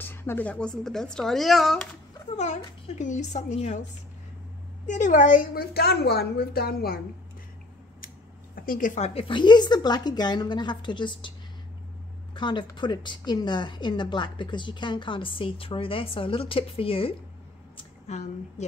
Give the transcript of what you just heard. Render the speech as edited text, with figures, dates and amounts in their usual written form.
Maybe that wasn't the best idea. All right, I can use something else. Anyway, we've done one. We've done one. I think if I use the black again, I'm going to have to just kind of put it in the black because you can kind of see through there. So a little tip for you. Yeah.